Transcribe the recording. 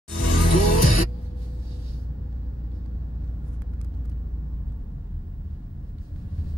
(no speech)